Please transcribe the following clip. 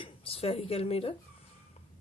Spherical mirror.